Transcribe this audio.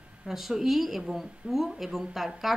হ্রস্ব ই এবং উ এবং তার।